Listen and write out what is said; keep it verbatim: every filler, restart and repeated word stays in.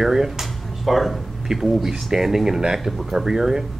Area? Pardon? People will be standing in an active recovery area?